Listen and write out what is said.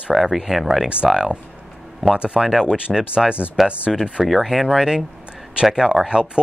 For every handwriting style. Want to find out which nib size is best suited for your handwriting? Check out our helpful